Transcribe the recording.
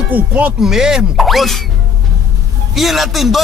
Conto mesmo. Oxe. E ainda tem dois.